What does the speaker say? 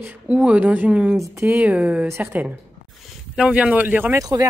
ou dans une humidité certaine. Là, on vient de les remettre au vert.